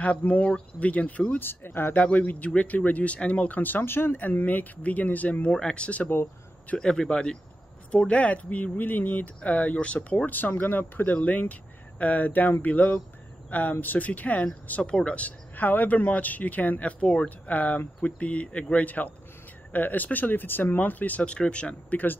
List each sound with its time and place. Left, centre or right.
0.0 s speech: left
1.4 s speech: left
2.0 s speech: left
4.2 s speech: left
14.8 s speech: centre
21.9 s speech: left